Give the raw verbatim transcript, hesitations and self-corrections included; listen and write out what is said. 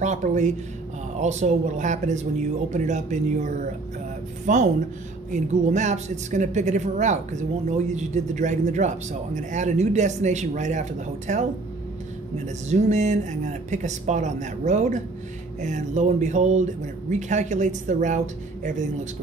Properly. Uh, also, what will happen is when you open it up in your uh, phone in Google Maps, it's gonna pick a different route 'cause it won't know that you did the drag and the drop. So I'm gonna add a new destination right after the hotel. I'm gonna zoom in. I'm gonna pick a spot on that road, and lo and behold, when it recalculates the route, everything looks great.